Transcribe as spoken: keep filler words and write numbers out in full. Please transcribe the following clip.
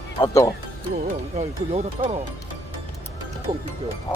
아, 뜨거. 뜨거워. 야, 이거 여기다 따로. 뚜껑 뚜껑.